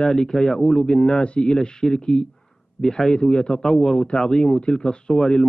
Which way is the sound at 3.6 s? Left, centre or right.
Centre.